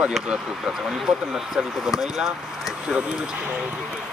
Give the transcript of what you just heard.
O dodatkowych pracach. Oni potem napisali tego maila, czy robimy, czy...